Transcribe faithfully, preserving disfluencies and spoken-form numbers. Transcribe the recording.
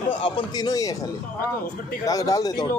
अपन तीनों ही है खाली। डाल डाल देता हूँ।